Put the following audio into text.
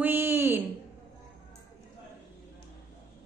Queen.